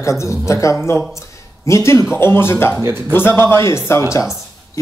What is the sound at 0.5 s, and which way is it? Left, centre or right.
Speech, left.